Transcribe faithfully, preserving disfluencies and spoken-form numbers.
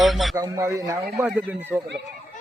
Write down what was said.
ગામમાં આવીને આ ઊભા છે બેન છોકરો.